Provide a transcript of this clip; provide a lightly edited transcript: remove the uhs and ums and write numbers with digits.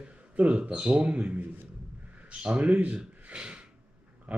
떨어졌다. 좋은 의미죠. Amylase.